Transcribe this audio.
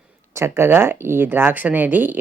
చక్కగా ఈ ద్రాక్ష అనేది.